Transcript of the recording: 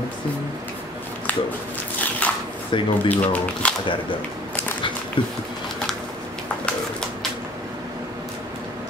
So this ain't gonna be long 'cause I gotta go.